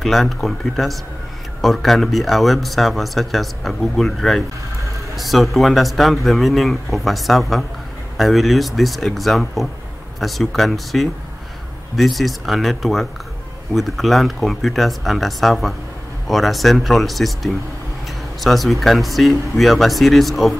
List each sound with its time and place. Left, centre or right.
0.0 s speech: centre